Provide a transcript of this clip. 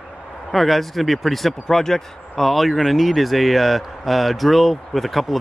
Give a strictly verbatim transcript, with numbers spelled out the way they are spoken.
All right guys, it's gonna be a pretty simple project. Uh, all you're gonna need is a, uh, a drill with a couple of